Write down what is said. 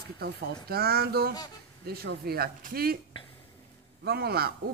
Que estão faltando. Deixa eu ver aqui. Vamos lá. O